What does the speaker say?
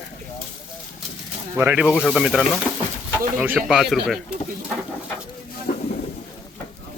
Variety बघू शकता मित्रांनो, 905 रुपये.